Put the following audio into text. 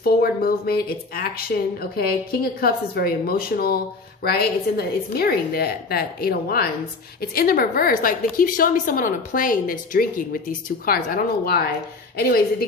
Forward movement, it's action, okay? King of Cups is very emotional, right? It's mirroring that Eight of Wands. It's in the reverse. Like, they keep showing me someone on a plane that's drinking with these two cards. I don't know why. Anyways, they